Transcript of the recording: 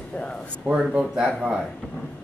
Gross. Pour it about that high.